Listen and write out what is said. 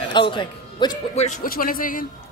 Oh, okay. Which one is it again?